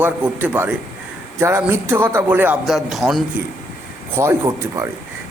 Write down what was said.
করতে পারে, যারা মিথ্যে কথা বলে আপনার ধনকে ক্ষয় করতে পারে।